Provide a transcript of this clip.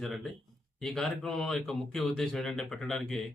ఈ కార్యక్రమం యొక్క ముఖ్య ఉద్దేశం ఏంటంటే పెట్టడానికి.